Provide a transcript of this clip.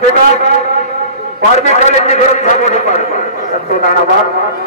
পারবি কালে কি করে সাপোর্ট পারবি। সত্য দাঁড়াবা।